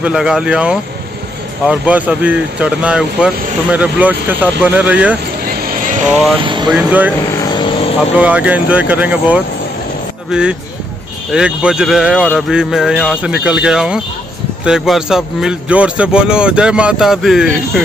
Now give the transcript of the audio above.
पे लगा लिया हूँ और बस अभी चढ़ना है ऊपर। तो मेरे ब्लॉग्स के साथ बने रहिए और एंजॉय, आप लोग आगे एंजॉय करेंगे बहुत। अभी 1 बज रहे हैं और अभी मैं यहाँ से निकल गया हूँ। तो एक बार सब मिल जोर से बोलो जय माता दी।